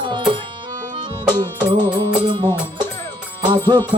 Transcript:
বন্ধুরে তোর মন আজও।